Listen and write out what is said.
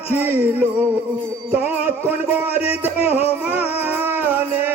ছিল তখন বর্ধমানে।